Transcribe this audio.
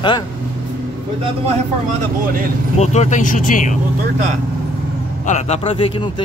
Hã? Foi dada uma reformada boa nele. O motor tá enxutinho. O motor tá. Olha, dá pra ver que não tem.